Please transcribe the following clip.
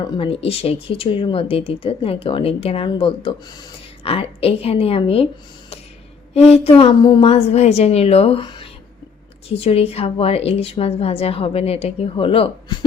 মানে ইসে খিচুড়ির মধ্যে দিত, নাকি অনেক ঘ্রাণ বলতো। আর এখানে আমি এই তো আম্মু মাছ ভাজা নিল, খিচুড়ি খাবো আর ইলিশ মাছ ভাজা হবে না, এটা কি হলো?